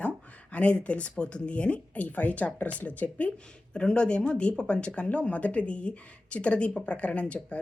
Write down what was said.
అనేది తెలిసిపోతుంది అని ఈ 5 చాప్టర్స్లో చెప్పి, రెండోదేమో దీప పంచకంలో మొదటిది చిత్రదీప ప్రకరణం చెప్పారు.